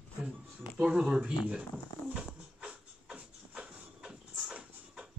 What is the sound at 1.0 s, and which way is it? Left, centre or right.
Speech, right.